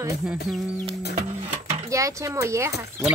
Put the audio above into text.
Ya eché mollejas.